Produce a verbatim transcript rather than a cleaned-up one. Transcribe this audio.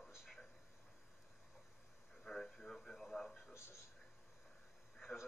This training. But very few have been allowed to assist me because.